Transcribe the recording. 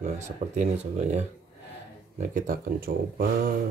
Nah, seperti ini contohnya. Nah, kita akan coba.